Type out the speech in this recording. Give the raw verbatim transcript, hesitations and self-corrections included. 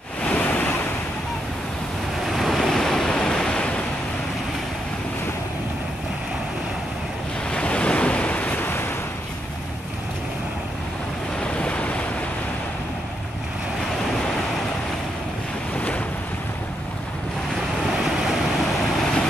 (no speech)